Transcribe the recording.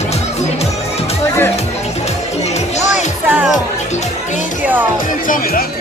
No, it's a video. You didn't tell me that.